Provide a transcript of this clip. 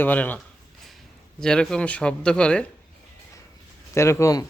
পারে না, যেরকম শব্দ করে সেরকম।